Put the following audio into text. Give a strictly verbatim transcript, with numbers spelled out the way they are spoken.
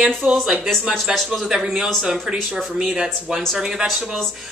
Handfuls, like this much vegetables with every meal, so I'm pretty sure for me that's one serving of vegetables.